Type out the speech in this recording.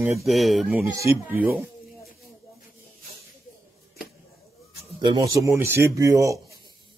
En este municipio, este hermoso municipio.